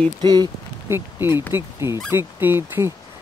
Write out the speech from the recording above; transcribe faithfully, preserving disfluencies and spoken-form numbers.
T tick T tick T tick T T.